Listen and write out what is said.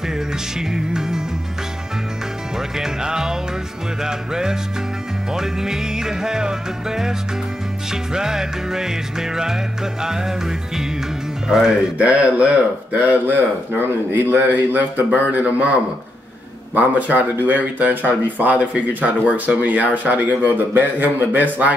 Fill his shoes. Working hours without rest, wanted me to have the best. She tried to raise me right, but I refused. Hey, Dad left. Dad left. You know what I mean? He left the burden of Mama. Mama tried to do everything, tried to be father figure, tried to work so many hours, tried to give him the best life.